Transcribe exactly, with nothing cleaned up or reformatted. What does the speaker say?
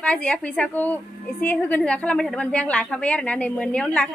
बाजैया फैसाखौ एसे होगोन होआ खालामबाय थादोंमोन, ओमफ्राय आं लाखाबाय आरोना, नै मोननैयावनो लाखा।